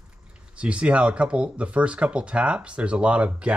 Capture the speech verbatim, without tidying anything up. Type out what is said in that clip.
So you see how a couple, the first couple taps, there's a lot of gap.